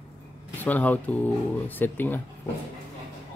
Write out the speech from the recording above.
This one how to setting lah.